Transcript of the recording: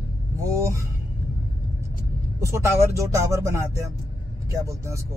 वो उसको टावर, जो टावर बनाते हैं, क्या बोलते हैं उसको।